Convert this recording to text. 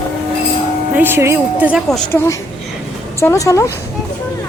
এই সিঁড়ি উঠতে যা কষ্ট হয়। চলো চলো।